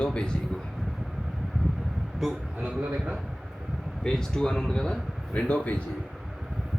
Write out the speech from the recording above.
Page 2 అని ఉంది కదా, ఇక్కడ పేజ్ 2 అని ఉంది కదా, రెండో పేజీ.